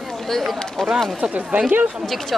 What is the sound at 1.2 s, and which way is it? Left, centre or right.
Speech, right.